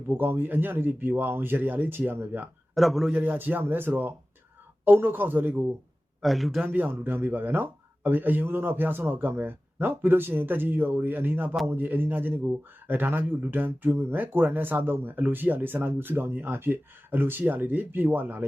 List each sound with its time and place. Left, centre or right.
0.1 s a man's voice: right
2.7 s speech: centre
3.1 s a man's voice: right
6.2 s speech: centre
6.7 s a man's voice: right